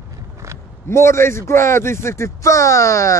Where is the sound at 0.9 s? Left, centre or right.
Left.